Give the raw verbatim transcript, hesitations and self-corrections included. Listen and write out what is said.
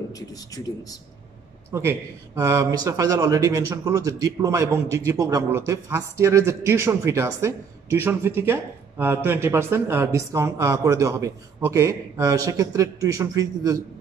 To the students. Okay, mister Faizal already mention করলো যে diploma এবং ডিগ্রি প্রোগ্রামগুলোতে ফার্স্ট ইয়ারের যে টিউশন ফিটা আছে, টিউশন ফি থেকে twenty percent discount করে দেওয়া হবে। ওকে, সেক্ষেত্রে টিউশন ফি।